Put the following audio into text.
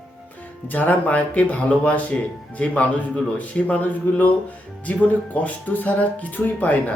যারা মাকে ভালোবাসে যে মানুষগুলো, সে মানুষগুলো জীবনে কষ্ট ছাড়া কিছুই পায় না।